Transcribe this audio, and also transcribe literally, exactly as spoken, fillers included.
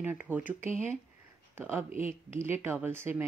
Minute हो चुके हैं, तो अब एक गीले टॉवल से मैं।